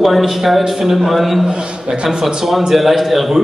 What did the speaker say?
Beinigkeit findet man, er kann vor Zorn sehr leicht erröten.